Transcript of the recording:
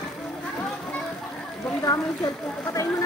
Ibang dami yung cellphone ko. Patayin mo na.